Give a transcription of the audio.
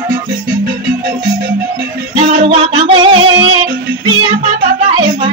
Na maruwa kangwe, pia kwa baba e mwana.